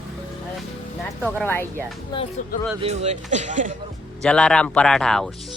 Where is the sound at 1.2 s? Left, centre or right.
Centre.